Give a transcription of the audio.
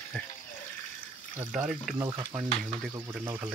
Direct नलखा पानी निकलना, देखो पूरे नलखा।